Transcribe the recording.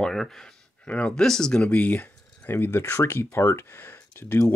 Now this is going to be maybe the tricky part to do.